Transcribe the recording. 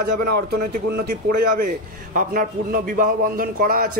যাবে না, অর্থনৈতিক উন্নতি পড়ে যাবে। আপনার পূর্ণ বিবাহ বন্ধন করা আছে।